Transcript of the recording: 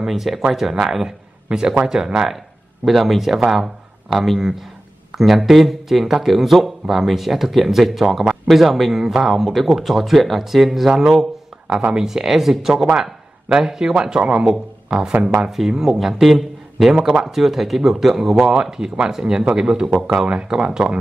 Mình sẽ quay trở lại này, mình sẽ quay trở lại. Bây giờ mình sẽ vào mình nhắn tin trên các cái ứng dụng và mình sẽ thực hiện dịch cho các bạn. Bây giờ mình vào một cái cuộc trò chuyện ở trên Zalo và mình sẽ dịch cho các bạn. Đây, khi các bạn chọn vào mục phần bàn phím, mục nhắn tin, nếu mà các bạn chưa thấy cái biểu tượng Gboard ấy, thì các bạn sẽ nhấn vào cái biểu tượng quả cầu này, các bạn chọn.